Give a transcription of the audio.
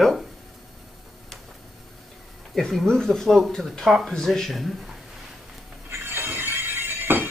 If we move the float to the top position,